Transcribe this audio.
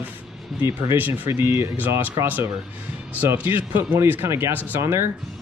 The provision for the exhaust crossover. So if you just put one of these kind of gaskets on there,